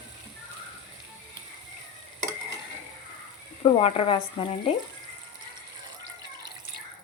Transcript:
ఇప్పుడు వాటర్ వేస్తున్నానండి.